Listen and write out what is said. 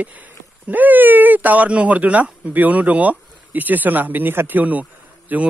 नै टावार नुहुरदोंना, बेयावनो दङ स्टेसना, बेनि खाथियावनो। जोङो।